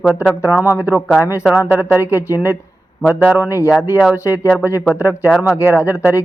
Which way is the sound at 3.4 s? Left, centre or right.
Left.